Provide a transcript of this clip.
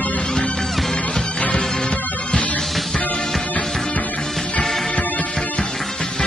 (no speech)